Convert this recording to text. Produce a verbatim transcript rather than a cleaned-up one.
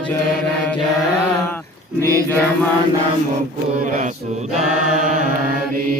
रज निज मन मुकुर सुधारी.